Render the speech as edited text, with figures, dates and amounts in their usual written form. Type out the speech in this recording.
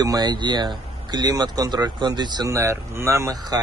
Медіа, клімат-контроль, кондиціонер на механіці.